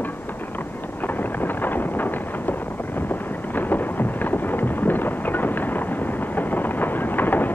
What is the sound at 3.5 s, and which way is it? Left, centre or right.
Thunder, left.